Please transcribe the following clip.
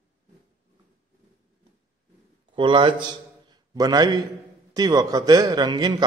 Collage બનાવતી વખતે રંગીન.